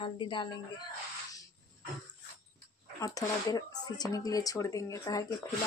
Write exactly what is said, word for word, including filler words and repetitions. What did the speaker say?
हल्दी डालेंगे और थोड़ा देर सींचने के लिए छोड़ देंगे, कहा कि खुला।